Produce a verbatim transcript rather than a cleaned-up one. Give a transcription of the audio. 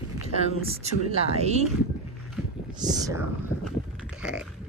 Comes tulay. So, okay.